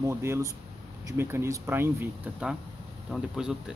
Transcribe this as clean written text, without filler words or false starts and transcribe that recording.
Modelos de mecanismo para Invicta, tá? Então depois eu